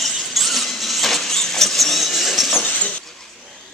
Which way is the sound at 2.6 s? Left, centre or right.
Left.